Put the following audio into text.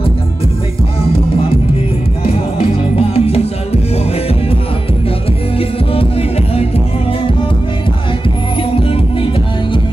จับมือไม่ความความยืนยาว จะความสุขสลือ ขอให้เจ้าภาพจงเจริญ คิดทองไม่ได้ทอง คิดเงินไม่ได้เงิน